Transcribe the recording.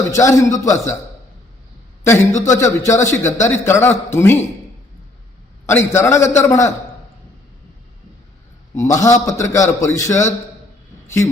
विचार हिंदुत्वाचा, त्या हिंदुत्वाच्या विचाराशी गद्दारी करणार तुम्ही आणि इतरांना गद्दार म्हणाल. महापत्रकार परिषद ही.